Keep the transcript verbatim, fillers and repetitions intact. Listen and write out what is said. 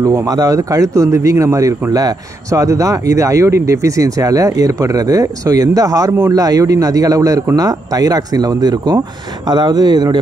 சொல்லுவோம். அதாவது கழுத்து வந்து வீங்கின மாதிரி இருக்கும்ல, ஸோ அதுதான் இது அயோடின் டெஃபிஷியன்சியால் ஏற்படுறது. ஸோ எந்த ஹார்மோனில் அயோடின் அதிக அளவில் இருக்குன்னா தைராக்சினில் வந்து இருக்கும். அதாவது இதனுடைய